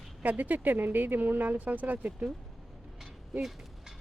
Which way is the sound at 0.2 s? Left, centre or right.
Right.